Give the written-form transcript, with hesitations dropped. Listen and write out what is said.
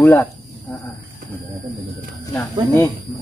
Bulat. Nah, ini.